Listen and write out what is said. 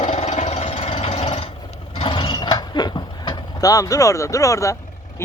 Tamam, dur orada, dur orada.